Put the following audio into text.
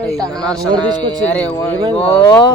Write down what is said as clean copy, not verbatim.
ఎవరు తీసుకొచ్చిర్రు? అరే, ఓ.